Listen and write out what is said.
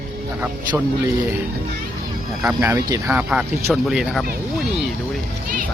นะครับชลบุรี นะครับ งานวิจิตร5ภาคที่ชลบุรีนะครับโอ้ยนี่ดูดิสีสัน